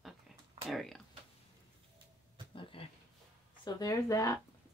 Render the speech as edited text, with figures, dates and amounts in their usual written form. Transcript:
Okay, there we go. Okay, so there's that.